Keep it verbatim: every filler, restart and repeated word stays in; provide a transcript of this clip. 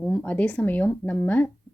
அதே சமயம் நம்ம.